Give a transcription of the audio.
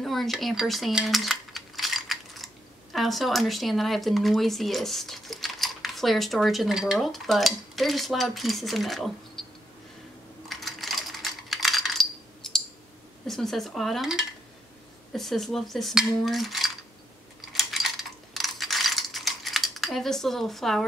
An orange ampersand. I also understand that I have the noisiest Flair storage in the world, but they're just loud pieces of metal. This one says autumn. This says love this more. I have this little flower.